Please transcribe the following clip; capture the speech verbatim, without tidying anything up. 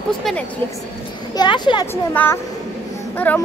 Pus pe Netflix. Era și la cinema în România.